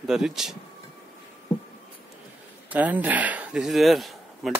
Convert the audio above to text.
The ridge, and this is where.